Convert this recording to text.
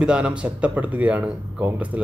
സംവിധാനം ശക്തിപ്പെടുത്തുകയാണ് കോൺഗ്രസ്.